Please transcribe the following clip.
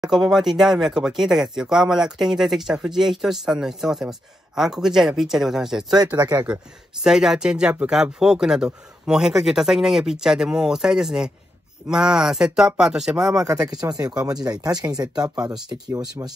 コバマーティン、ダウン、ヤコバ、金太です。横浜楽天に在籍した藤江仁さんの質問をございます。暗黒時代のピッチャーでございまして、ストレートだけなく、スライダー、チェンジアップ、カーブ、フォークなど、もう変化球多彩に投げるピッチャーでもう抑えですね。まあ、セットアッパーとしてまあまあ活躍してますね、横浜時代。確かにセットアッパーとして起用しました。